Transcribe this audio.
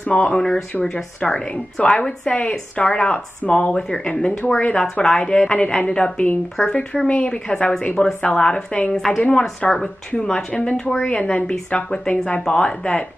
Small owners who are just starting. So I would say start out small with your inventory. That's what I did, and it ended up being perfect for me because I was able to sell out of things. I didn't want to start with too much inventory and then be stuck with things I bought that